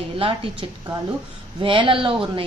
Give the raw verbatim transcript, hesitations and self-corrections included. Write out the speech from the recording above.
ఇలాంటి చిట్కాలు వేలల్లో ఉన్నాయి.